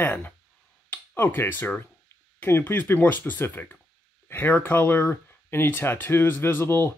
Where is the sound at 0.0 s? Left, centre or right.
Left.